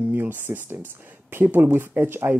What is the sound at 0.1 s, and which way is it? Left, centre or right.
Speech, right.